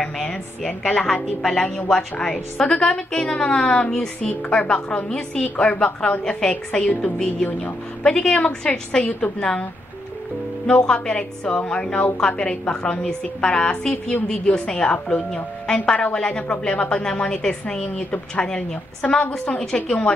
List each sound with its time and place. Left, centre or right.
0.0 s a woman's voice: centre
10.7 s a woman's voice: centre